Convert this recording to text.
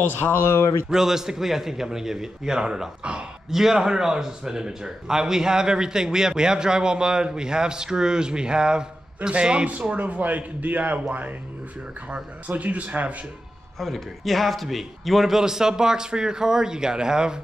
Hollow, everything. Realistically, I think I'm gonna give you, you got $100. You got $100 to spend in material. We have everything. We have drywall mud, we have screws, we have tape. There's some sort of like DIY in you if you're a car guy. It's like you just have shit. I would agree. You have to be. You want to build a sub box for your car? You got to have